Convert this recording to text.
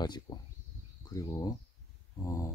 가지고 그리고.